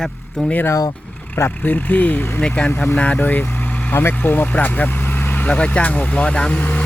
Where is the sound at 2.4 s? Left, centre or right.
Left.